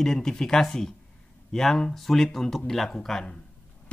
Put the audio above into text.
Identifikasi yang sulit untuk dilakukan.